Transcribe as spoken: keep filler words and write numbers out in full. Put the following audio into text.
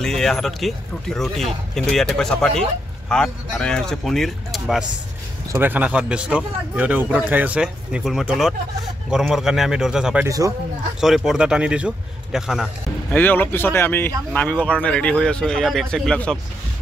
এয়া হাতত কি ৰুটি, কিন্তু ইয়াতে কয় চাপাতি, ভাত আৰু এয়া হৈছে পনীৰ। বাছ, চবে খানা খোৱাত ব্যস্ত। সিহঁতে ওপৰত খাই আছে, নিকুল মই তলত। গৰমৰ কাৰণে আমি দৰ্জা ঝাপাই দিছোঁ, চৰি, পৰ্দা টানি দিছোঁ। এতিয়া খানা এই যে অলপ পিছতে আমি নামিবৰ কাৰণে ৰেডি হৈ আছোঁ। এয়া বেগ চেগবিলাক চব।